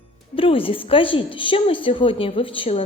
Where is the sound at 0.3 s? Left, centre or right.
Left.